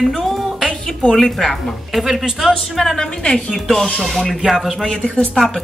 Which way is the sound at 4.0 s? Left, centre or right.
Centre.